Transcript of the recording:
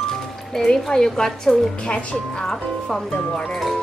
Baby Ploy, you got to catch it up from the water.